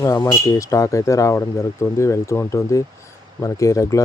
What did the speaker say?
మనకి స్టాక్ అయితే రావడం జరుగుతుంది, వెళ్తూ ఉంటుంది. మనకి రెగ్యులర్.